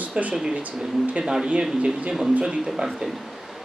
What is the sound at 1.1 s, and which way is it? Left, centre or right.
A man's voice, centre.